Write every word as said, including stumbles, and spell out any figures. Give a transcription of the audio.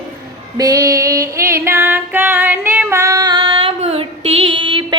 બે એના કાનમાં બુટ્ટી.